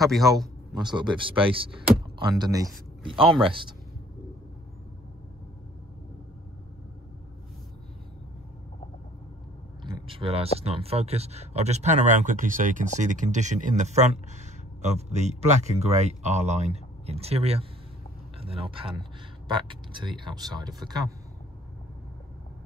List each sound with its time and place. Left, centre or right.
0.0 s speech: centre
0.8 s speech: centre
9.8 s speech: centre